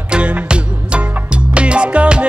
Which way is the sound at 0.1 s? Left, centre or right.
Centre.